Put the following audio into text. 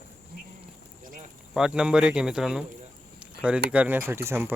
Part number 1 आहे मित्रांनो. खरेदी करण्यासाठी संपर्क.